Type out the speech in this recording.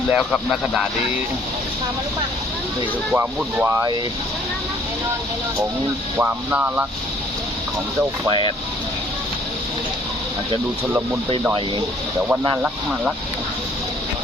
แล้วครับณขณะนี้ นี่คือความวุ่นวาย ของความน่ารัก ของเจ้าแฝด อาจจะดูชลมุนไปหน่อย แต่ว่าน่ารักน่ารัก